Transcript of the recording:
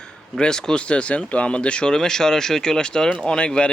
Dress খুঁজতেছেন, তো আমাদের শোরুমে সরাসরি চলে আসতে পারেন। অনেক।